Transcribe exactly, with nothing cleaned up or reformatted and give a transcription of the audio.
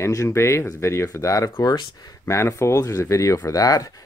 Engine bay, there's a video for that, of course. Manifolds, there's a video for that.